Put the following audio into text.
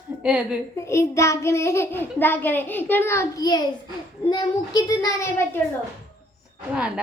ഏത്? ഇതാക്കണേ ഇതാക്കണേ, ഇങ്ങോട്ട് നോക്കിയേ, മുക്കി തിന്നാനേ പറ്റുള്ളൂ. വേണ്ട.